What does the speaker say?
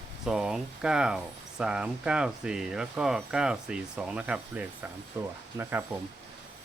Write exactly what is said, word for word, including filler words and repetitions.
สอง เก้า สาม เก้า สี่ แล้วก็ เก้า สี่ สอง นะครับ เลข สาม ตัวนะครับผม